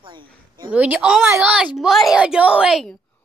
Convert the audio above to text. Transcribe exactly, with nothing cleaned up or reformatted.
Luigi, oh my gosh, what are you doing?